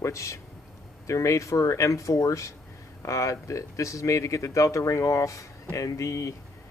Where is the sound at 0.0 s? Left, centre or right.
Left.